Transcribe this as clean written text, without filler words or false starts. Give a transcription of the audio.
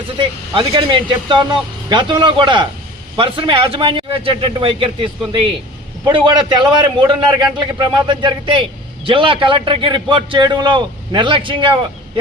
పరిస్థితి. అందుకని మేము చెప్తా ఉన్నాం, గతంలో కూడా పరిశ్రమ యాజమాన్యం వేసేటటువంటి వైఖరి తీసుకుంది. ఇప్పుడు కూడా తెల్లవారి 3:30 గంటలకి ప్రమాదం జరిగితే జిల్లా కలెక్టర్కి రిపోర్ట్ చేయడంలో నిర్లక్ష్యంగా.